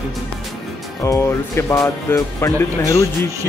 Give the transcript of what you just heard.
और उसके बाद पंडित नेहरू जी की।